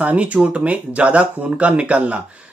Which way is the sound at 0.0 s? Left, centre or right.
Right.